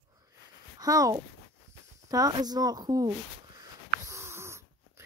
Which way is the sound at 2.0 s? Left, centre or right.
Right.